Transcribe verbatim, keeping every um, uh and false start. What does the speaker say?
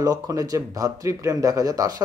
লক্ষ্মণের যে ভ্রাতৃপ্রেম দেখা যায়, তার সাথে।